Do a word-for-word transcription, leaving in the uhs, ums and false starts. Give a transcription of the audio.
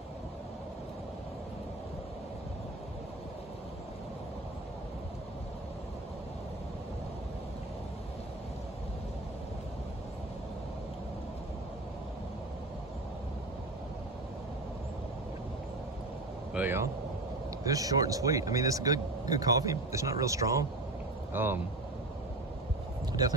Well, y'all, this is short and sweet. I mean, this is good, good coffee. It's not real strong. Um, definitely.